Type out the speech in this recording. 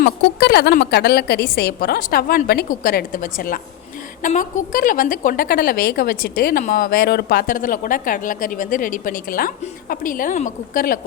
நம்ம குக்கரில் தான் நம்ம கடலைக்கறி செய்ய போகிறோம். ஸ்டவ் ஆன் பண்ணி குக்கர் எடுத்து வச்சிடலாம். நம்ம குக்கரில் வந்து கொண்டக்கடலை வேக வச்சுட்டு நம்ம வேற ஒரு பாத்திரத்தில் கூட கடலைக்கறி வந்து ரெடி பண்ணிக்கலாம். அப்படி இல்லைன்னா நம்ம குக்கரில்.